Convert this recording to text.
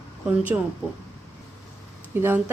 కొంచెం ఉప్పు. ఇదంతా.